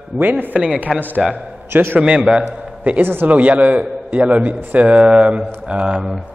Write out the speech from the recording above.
When filling a canister, just remember there is this little yellow.